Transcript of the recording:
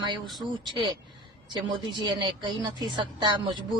એવું શું છે જે મોદીજી એને કહી નથી શકતા, મજબૂર.